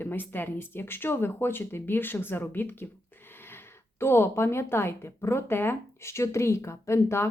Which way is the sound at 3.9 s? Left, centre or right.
Left.